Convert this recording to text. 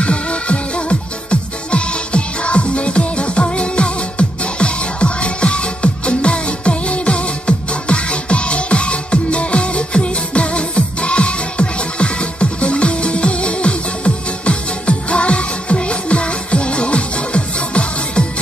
내게로 내게로 올래. Oh my baby, Merry Christmas. 오늘은 White Christmas Day.